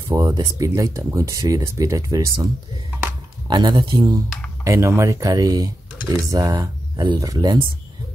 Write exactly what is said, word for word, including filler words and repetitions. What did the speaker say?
For the speedlight, I'm going to show you the speedlight very soon. Another thing I normally carry is uh, a lens.